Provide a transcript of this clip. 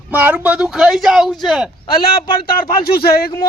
મારું બધું ખાઈ જાવું છે. અલા, પણ તાર ફાલ શું છે એક?